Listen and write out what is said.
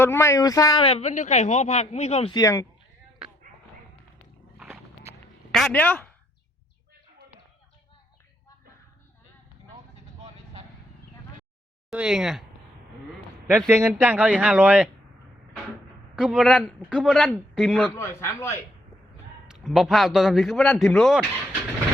ต้นไม้อุตส่าห์แบบมันอยู่ใกล้หอพักมีความเสี่ยง การเดียว ตัวเองอะ แล้วเสียเงินจ้างเขาอีก500คือบรันถิ่มรถ 300 300 บอกพร้าวตอนทำทีคือบรันถิ่มรถ